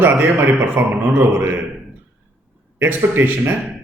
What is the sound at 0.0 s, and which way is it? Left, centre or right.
Speech, right.